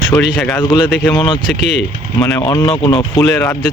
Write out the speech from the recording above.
সরিষা গাছগুলো দেখে মনে হচ্ছে কি মানে অন্য কোনো ফুলের রাজ্যে।